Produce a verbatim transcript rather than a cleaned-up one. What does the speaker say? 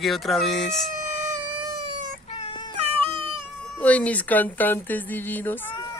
Otra vez. Ay, mis cantantes divinos.